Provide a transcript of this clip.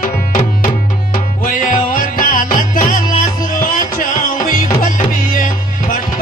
ویې ورډاله ته لاس ور واچوي ګل مې یې پټ.